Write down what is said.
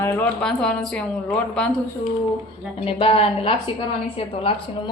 મારે લોટ બાંધવાનો છે, હું લોટ બાંધું છું અને બા અને લાપસી કરવાની છે, તો લાપસીનું.